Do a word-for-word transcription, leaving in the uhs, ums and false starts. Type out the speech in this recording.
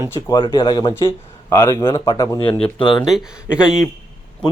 మంచి క్వాలిటీ అలాగే మంచి ఆరోగ్యమైన పట్టపుంజు అని చెప్తున్నారండి. ఇక ఈ.